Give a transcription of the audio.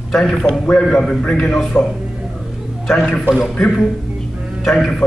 Thank you from where you have been bringing us from. Thank you for your people. Thank you for